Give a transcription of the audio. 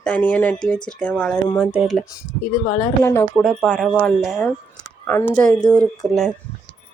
தனியாக நட்டி வச்சுருக்கேன். வளருமான்னு தெரில. இது வளரலைன்னா கூட பரவாயில்ல, அந்த இது இருக்குல்ல.